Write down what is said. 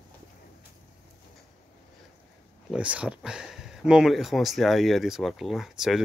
الله يسخر. المهم الاخوان السلعة هي هذه تبارك الله.